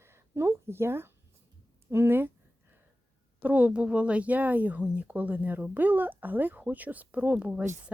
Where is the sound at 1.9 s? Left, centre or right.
Right.